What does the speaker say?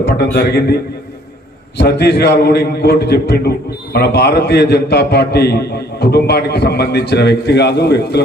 చెప్పడం జరిగింది. సతీష్ గారు కూడా ఇంకోటి చెప్పిండు, మన భారతీయ జనతా పార్టీ కుటుంబానికి సంబంధించిన వ్యక్తి కాదు, వ్యక్తులకు.